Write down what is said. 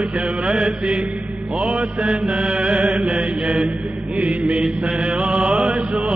Ευρέθη, όσεν έλεγε, ημι Θεός.